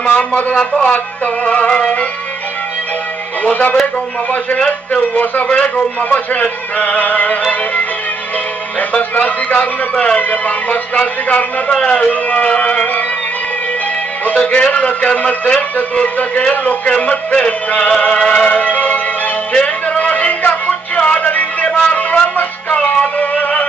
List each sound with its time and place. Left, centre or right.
0.1 s a man's voice: left
0.6 s speech: left
0.9 s a man's voice: left
3.8 s a man's voice: left
8.9 s a man's voice: left
14.3 s a man's voice: left
18.6 s music: left
19.5 s a sound: left